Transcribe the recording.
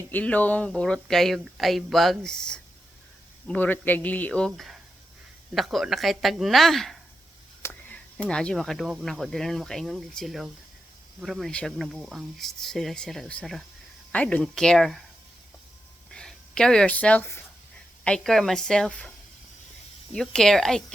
Ilong, burot kayo eye bags. Burot kay liog. Dako na kay tagna. Ay, naa makadungog na ako dili na makaingon gid sila og mura man siya og nabuang sira sira usara. I don't care. Care yourself. I care myself. You care, I